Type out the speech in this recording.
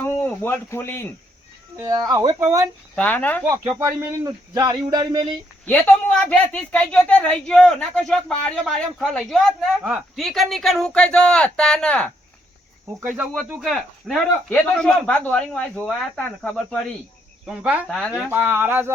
હું બોલ્ટ ખોલીન. એ, આવો પવન. તાના. પોખ્યો પાડી મેલી ને જારી ઉડાડી મેલી. એ તો હું આ બે 30 કઈ ગયો તે રહી ગયો, ના કશો બાળ્યો બાળ્યો ખલ લઈ ગયો હોત ને. ટીકન નીકન હું કઈ જો તાના. હું કઈ જવું હતું કે લેડો. એ તો શું ભા દોરીનું આય જોવા હતા ને ખબર પડી. સોમભા. તાને? એ પારા.